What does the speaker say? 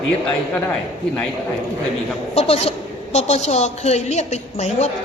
DSI ก็ได้ที่ไหนก็ได้ไม่เคยมีครับ ปปชเคยเรียกไปหมายว่า